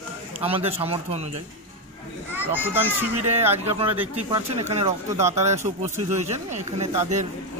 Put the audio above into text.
আমাদের সামর্থ্য অনুযায়ী। রক্তদান শিবিরে আজকে আপনারা দেখতেই পাচ্ছেন, এখানে রক্তদাতারা এসে উপস্থিত হয়েছেন। এখানে তাদের